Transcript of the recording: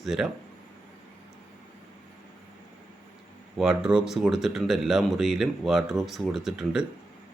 തരാം. വാർഡ്രോബ്സ് കൊടുത്തിട്ടുണ്ട്. എല്ലാ മുറിയിലും വാർഡ്രോബ്സ് കൊടുത്തിട്ടുണ്ട്.